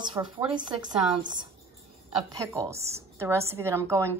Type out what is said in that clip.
For 46 ounce of pickles, the recipe that I'm going